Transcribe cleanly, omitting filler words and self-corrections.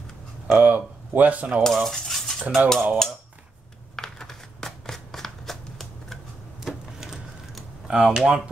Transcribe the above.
of Wesson oil, canola oil. 1